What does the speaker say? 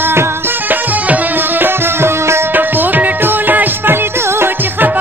په خوب مې ټوله شپه لیدو چې.